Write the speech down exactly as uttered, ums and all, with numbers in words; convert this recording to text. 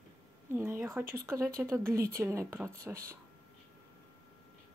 Я хочу сказать, это длительный процесс.